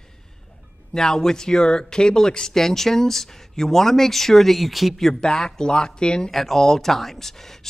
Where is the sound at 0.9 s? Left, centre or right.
Centre.